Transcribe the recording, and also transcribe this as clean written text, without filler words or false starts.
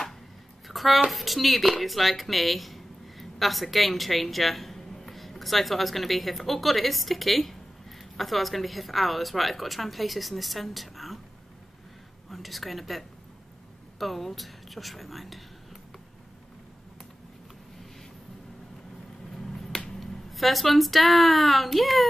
For craft newbies like me, that's a game changer. Because I thought I was going to be here for... Oh god, it is sticky. I thought I was going to be here for hours. Right, I've got to try and place this in the centre now. I'm just going a bit bold. Josh won't mind. First one's down! Yay!